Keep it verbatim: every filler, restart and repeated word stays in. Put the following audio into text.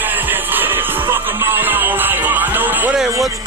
What? What's